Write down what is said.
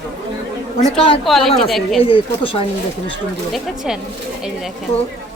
অনেক Stone quality দেখেন। এই যে কত শাইনিং দেখেন স্টোনগুলো। দেখেছেন? এই যে দেখেন। তো।